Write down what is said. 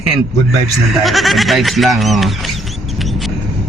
Good vibes lang tayo. Good vibes lang, oh.